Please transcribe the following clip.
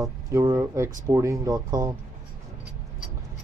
Euroexporting.com.